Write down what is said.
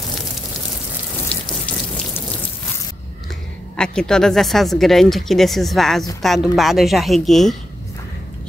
Aqui todas essas grandes aqui desses vasos tá adubada, eu já reguei.